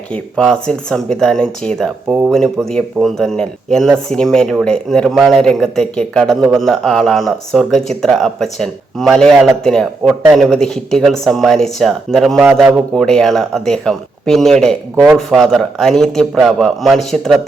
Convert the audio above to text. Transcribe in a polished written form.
ഫാസിൽ സംവിധാനം ചെയ്ത പൂവിന് പുതിയ പൂന്തെന്നൽ എന്ന സിനിമയിലൂടെ നിർമ്മാണ രംഗത്തേക്ക് കടന്നുവന്ന ആളാണ് സ്വർഗചിത്ര അപ്പച്ചൻ. മലയാളത്തിന് ഒട്ടനവധി ഹിറ്റുകൾ സമ്മാനിച്ച നിർമ്മാതാവ് കൂടെയാണ് അദ്ദേഹം. പിന്നീട് ഗോഡ് ഫാദർ, അനിയത്തിപ്രാവ്, മണിച്ചിത്ര.